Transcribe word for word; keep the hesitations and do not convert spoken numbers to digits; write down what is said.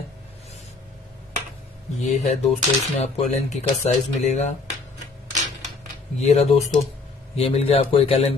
ये है दोस्तों, इसमें आपको एलन की का साइज मिलेगा। ये रहा दोस्तों, ये मिल गया आपको एक एलन।